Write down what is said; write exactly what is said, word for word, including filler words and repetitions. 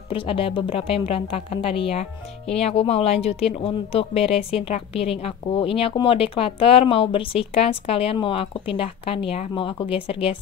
Terus ada beberapa yang berantakan tadi ya. Ini aku mau lanjutin untuk beresin rak piring aku. Ini aku mau declutter, mau bersihkan, sekalian mau aku pindahkan ya, mau aku geser-geser.